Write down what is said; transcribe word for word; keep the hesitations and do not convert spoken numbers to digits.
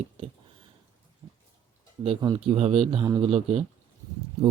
দেখুন কিভাবে ধানগুলোকে।